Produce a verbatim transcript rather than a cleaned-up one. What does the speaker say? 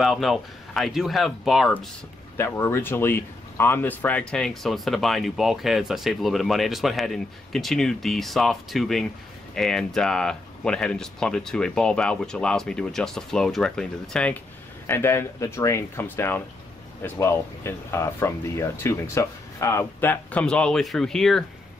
Valve. No, I do have barbs that were originally on this frag tank, so instead of buying new bulkheads, I saved a little bit of money. I just went ahead and continued the soft tubing and uh, went ahead and just plumbed it to a ball valve, which allows me to adjust the flow directly into the tank. And then the drain comes down as well uh, from the uh, tubing. So uh, that comes all the way through here.